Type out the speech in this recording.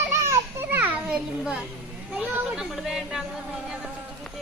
വരുമ്പോ. നമ്മൾ വേണ്ടാന്ന് പറഞ്ഞു കഴിഞ്ഞാൽ.